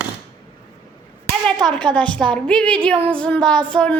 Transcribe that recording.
Evet arkadaşlar, bir videomuzun daha sonuna.